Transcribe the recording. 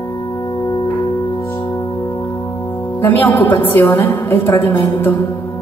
La mia occupazione è il tradimento.